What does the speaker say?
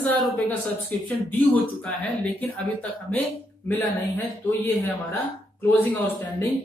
हजार रुपए का सब्सक्रिप्शन ड्यू हो चुका है लेकिन अभी तक हमें मिला नहीं है, तो ये है हमारा क्लोजिंग आउटस्टैंडिंग।